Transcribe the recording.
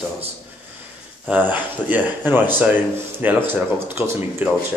Stars. But yeah, anyway, so yeah, like I said, I've got some good old.